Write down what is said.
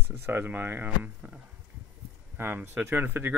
It's the size of my, so 250